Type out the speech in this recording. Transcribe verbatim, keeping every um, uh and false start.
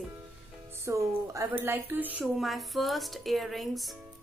So I would like to show my first earrings.